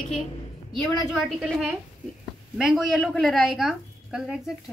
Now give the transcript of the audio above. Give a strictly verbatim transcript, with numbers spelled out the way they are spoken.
देखिए ये वाला जो आर्टिकल है mango yellow colour आएगा, कलर एग्जैक्ट है।